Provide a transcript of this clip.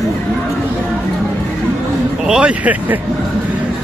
Oye.